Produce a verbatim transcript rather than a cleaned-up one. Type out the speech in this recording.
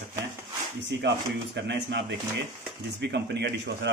सकते हैं, इसी का आपको यूज़ करना है। इसमें आप देखेंगे जिस भी कंपनी का डिश वॉशर।